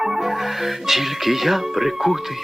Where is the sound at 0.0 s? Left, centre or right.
Centre.